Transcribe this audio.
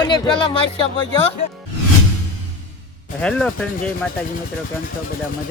પેલા મારશા પગ્યો. Hello friend, જય માતાજી. મિત્રો, કેમ છો બધા? મજા?